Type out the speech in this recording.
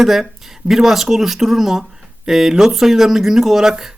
De bir baskı oluşturur mu? Lot sayılarını günlük olarak